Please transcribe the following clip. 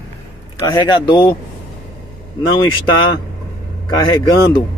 Carregador não está carregando.